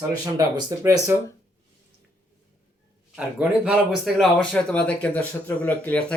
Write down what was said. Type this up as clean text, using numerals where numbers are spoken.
সলিউশনটা বুঝতে পেরেছো। আর গণিত ভালো বুঝতে গেলে অবশ্যই তোমাদের কিন্তু সূত্রগুলো ক্লিয়ার।